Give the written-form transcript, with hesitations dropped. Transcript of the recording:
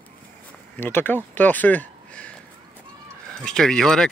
No tak jo, to je asi ještě výhledek.